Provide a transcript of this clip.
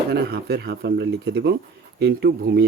এখানে হাফের হাফ আমরা লিখে দেব, ইন্টু ভূমি।